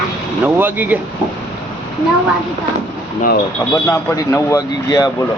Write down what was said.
9 વાગી ગયા? 9 વાગી. ના, ખબર ના પડી, 9 વાગી ગયા, બોલો.